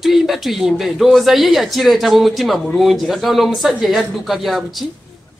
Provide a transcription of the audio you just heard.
Tuyimbe tuyimbe, ndowooza ye yakireeta mu mutima mulungi nga gano omusajja yadduka bya buki.